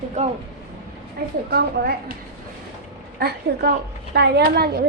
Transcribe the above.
ถือกล้อง ไอ้ถือกล้องเอาไว้ อ่ะถือกล้องตายเนี้ยมากอย่า